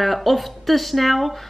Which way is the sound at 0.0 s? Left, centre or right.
Centre.